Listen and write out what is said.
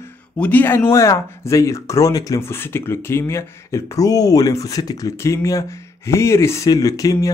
ودي أنواع زي ال chronic lymphocytic leukemia، ال prolymphocytic leukemia، hairy cell leukemia.